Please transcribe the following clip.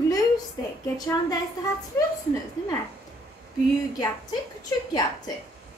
Glue stick. Geçen derste hatırlıyorsunuz, değil mi? Büyük yaptık, küçük yaptık.